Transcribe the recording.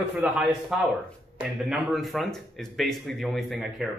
Look for the highest power, and the number in front is basically the only thing I care about.